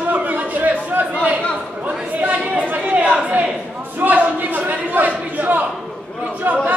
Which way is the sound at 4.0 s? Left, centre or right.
Right.